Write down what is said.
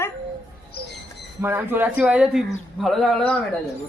মানে আমি চলে যাচ্ছি বাইরে, তুই ভালো থাকলে আমি এটা যাবো।